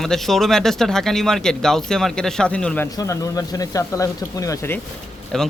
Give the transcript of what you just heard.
আমাদের শোরুম অ্যাড্রেসটা Dhaka new market, Gausia মার্কেটের সাথে নূর ম্যানশন, আর নূর ম্যানশনের চারতলায় হচ্ছে পূর্ণিমা শাড়ি। এবং